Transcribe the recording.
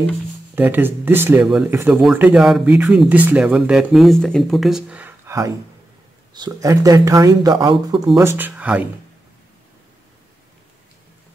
That is this level. If the voltage are between this level, that means the input is high. So at that time the output must high.